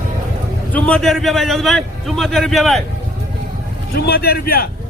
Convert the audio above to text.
74 રૂપિયા ભાઈ, ભાઈ, 74 રૂપિયા ભાઈ, 74 રૂપિયા.